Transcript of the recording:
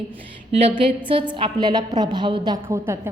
लगेचच आपल्याला प्रभाव दाखवतात.